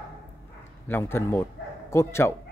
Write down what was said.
Long thân 1, cốt chậu.